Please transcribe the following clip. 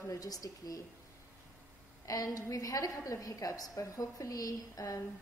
Logistically. And we've had a couple of hiccups, but hopefully